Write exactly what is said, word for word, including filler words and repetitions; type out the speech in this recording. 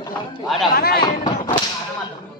வாடா.